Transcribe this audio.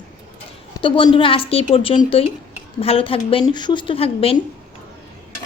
তো বন্ধুরা, আজকে এই পর্যন্তই। ভালো থাকবেন, সুস্থ থাকবেন।